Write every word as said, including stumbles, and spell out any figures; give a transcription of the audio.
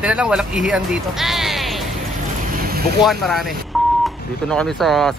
Hindi na lang, walang ihian dito. Bukuhan marami. Dito na kami sa